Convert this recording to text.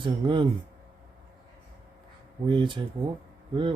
승은 5의 제곱을.